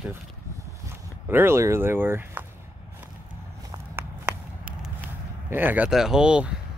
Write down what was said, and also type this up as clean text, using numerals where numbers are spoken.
But earlier they were. Yeah, I got that whole